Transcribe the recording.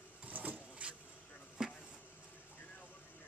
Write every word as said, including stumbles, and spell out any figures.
Uh, over fifty percent of the time. You're now looking at.